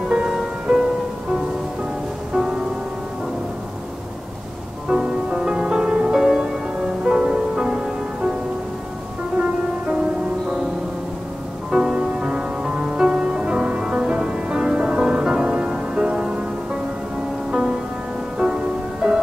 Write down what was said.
(no speech)